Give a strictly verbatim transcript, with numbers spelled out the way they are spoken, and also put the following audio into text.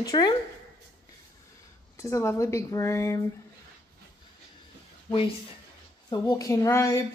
Bedroom, which is a lovely big room with the walk-in robe.